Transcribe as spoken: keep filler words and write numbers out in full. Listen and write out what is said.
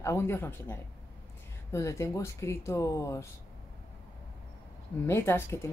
Algún día os lo enseñaré. Donde tengo escritos metas que tengo.